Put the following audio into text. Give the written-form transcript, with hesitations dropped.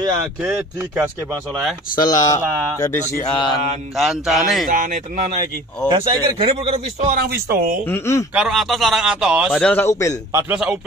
AG digaske Bang Soleh. Selak kedisian kancane. Kancane tenan iki. Dan saiki regane perkara Visto orang Visto. Karo atos larang atos. Padahal sak upil. Padahal sak.